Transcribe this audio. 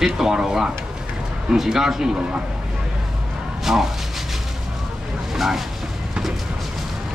这大炉啦，毋是瓦斯炉啦，哦，来。